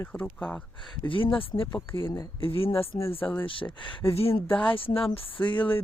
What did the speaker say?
Руках. Він нас не покине, Він нас не залишить, Він дасть нам сили.